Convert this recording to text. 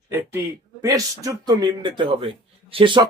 একটি পেশযুক্ত মিম নিতে হবে। শেষ।